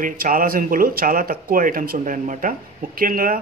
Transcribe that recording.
చాలా సింపుల్, చాలా తక్కువ ఐటమ్స్ ఉంటాయన్నమాట. ముఖ్యంగా.